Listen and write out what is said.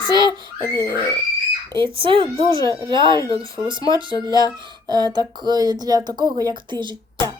І це дуже реально смачно для такого, як ти, життя.